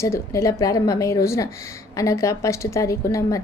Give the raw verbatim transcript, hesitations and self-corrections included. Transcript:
నెల ప్రారంభమయ్యే రోజున అనగా ఫస్ట్ తారీఖున.